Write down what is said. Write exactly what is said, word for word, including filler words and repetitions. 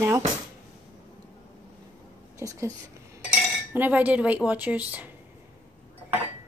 Now. Just because whenever I did Weight Watchers,